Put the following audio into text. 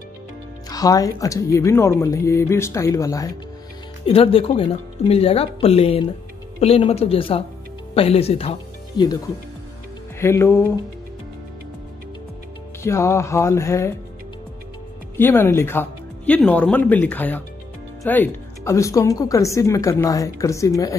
हाय, अच्छा ये भी नॉर्मल है, ये भी स्टाइल वाला है। इधर देखोगे ना तो मिल जाएगा प्लेन। प्लेन मतलब जैसा पहले से था। ये देखो, हेलो क्या हाल है, ये मैंने लिखा, ये नॉर्मल भी लिखाया, राइट। अब इसको हमको कर्सिव में करना है, कर्सिव में।